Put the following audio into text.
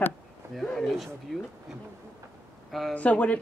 Yeah, each of you. So would it